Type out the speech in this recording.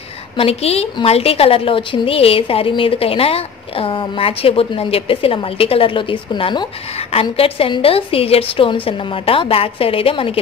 మనకి మల్టీ కలర్లో వచ్చింది. ఏ శారీ మీదకైనా మ్యాచ్ అయిపోతుందని చెప్పేసి ఇలా మల్టీ కలర్లో తీసుకున్నాను. అన్కట్స్ and CZ stones అన్నమాట. బ్యాక్ సైడ్ అయితే మనకి.